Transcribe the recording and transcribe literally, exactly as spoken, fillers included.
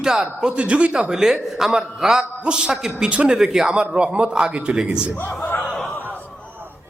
প্রতিযোগিতা হলে আমার রাগ গুসাকে পিছনে রেখে আমার রহমত আগে চলে গেছে।